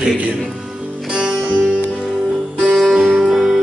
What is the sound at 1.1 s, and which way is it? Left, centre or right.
Music, right.